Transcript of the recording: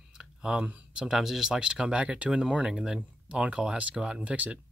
Sometimes it just likes to come back at 2 in the morning, and then on-call has to go out and fix it.